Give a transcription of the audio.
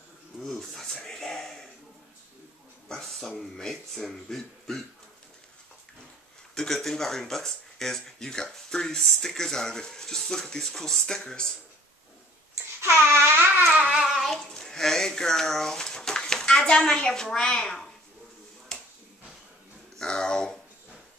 Ooh, fascinating. Fascinating. Beep, beep. The good thing about reading books is you got free stickers out of it. Just look at these cool stickers. Hey. Hey, girl. I dyed my hair brown. Ow.